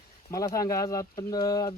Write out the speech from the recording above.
मला सांगा, आज आपण आज